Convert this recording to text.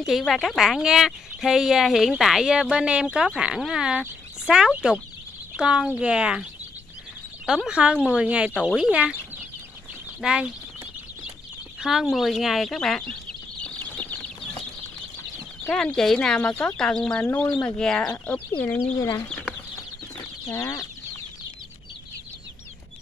Chị và các bạn nha. Thì hiện tại bên em có khoảng 60 con gà ốm hơn 10 ngày tuổi nha. Đây, hơn 10 ngày các bạn. Các anh chị nào mà có cần mà nuôi mà gà ốm gì này như vậy nè. Đó.